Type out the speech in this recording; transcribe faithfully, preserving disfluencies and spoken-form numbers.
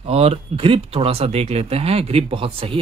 और ग्रिप थोड़ा सा देख लेते हैं, ग्रिप बहुत सही।